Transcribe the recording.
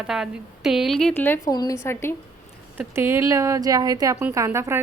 आता आधी तेल घेतलं आहे फोडणीसाठी. तर तेल जे आहे ते आपण कांदा फ्राय.